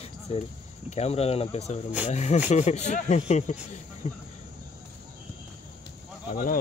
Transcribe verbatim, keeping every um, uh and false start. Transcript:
சரி, கேமராவில் நான் பேச விரும்பல. அதெல்லாம்.